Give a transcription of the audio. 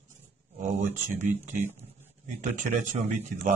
Ovo će biti, i to će recimo biti 2.